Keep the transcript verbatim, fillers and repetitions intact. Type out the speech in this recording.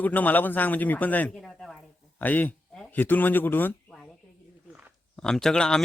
कुठनं मला पण सांग, म्हणजे मी पण जाईन. गेला होता वाड्यात. आई, हिथून म्हणजे कुठून? वाड्याकडे गेली होती. आमच्याकडे आम्ही.